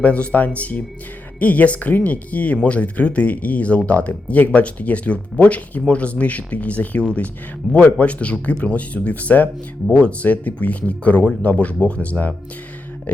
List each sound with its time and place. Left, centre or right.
0.0 s speech: left